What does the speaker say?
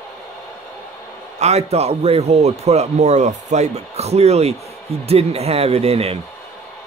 I thought Rahal would put up more of a fight, but clearly he didn't have it in him.